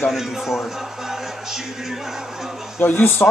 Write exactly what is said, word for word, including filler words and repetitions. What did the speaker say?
Done it before. Yo, you saw.